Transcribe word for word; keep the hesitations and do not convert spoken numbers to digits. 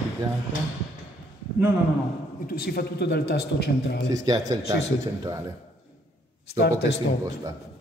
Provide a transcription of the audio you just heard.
Bianco? No, no, no, no, si fa tutto dal tasto centrale. Si schiaccia il tasto sì, sì. centrale. Start e stop.